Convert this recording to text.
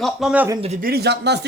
Kaplama yapayım dedi. Biri jant lastik.